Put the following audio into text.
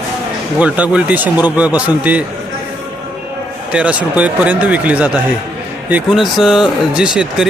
गोल्टा गोल्टी 100 रुपयापासून ते 1300 रुपयेपर्यंत विकली जात आहे. एकूणच जे शेतकरी.